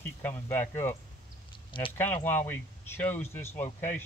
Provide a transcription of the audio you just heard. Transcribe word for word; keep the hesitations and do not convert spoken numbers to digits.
Keep coming back up. And that's kind of why we chose this location.